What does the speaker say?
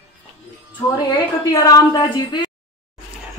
छोरे, कति आराम तै जीत।